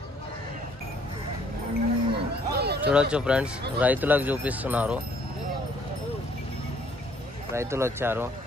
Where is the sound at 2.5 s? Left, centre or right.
Right.